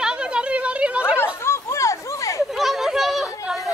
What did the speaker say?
Vamos, arriba, arriba, arriba. Vamos, tú, culo, sube. Vamos, vamos.